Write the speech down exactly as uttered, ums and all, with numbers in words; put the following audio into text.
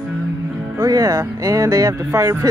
Oh yeah, and they have the fire pit.